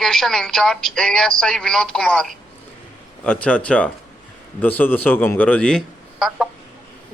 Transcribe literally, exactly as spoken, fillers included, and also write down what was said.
In charge A S I Vinod Kumar. اچھا اچھا، دسو دسو، حکم کرو جی۔